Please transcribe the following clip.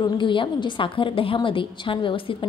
घेऊया, म्हणजे साखर दह्यामध्ये छान व्यवस्थितपणे.